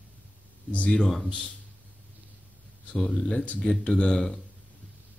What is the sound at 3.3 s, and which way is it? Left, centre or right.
Speech, left.